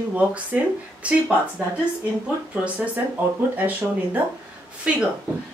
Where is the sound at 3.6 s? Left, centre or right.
Right.